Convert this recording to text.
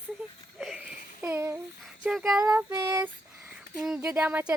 সবাইকে আল্লাহ হাফেজ। যদি আমার